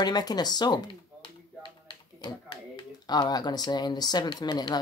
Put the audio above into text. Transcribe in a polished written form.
Already making a sub. Alright, I'm going to say in the 7th minute, that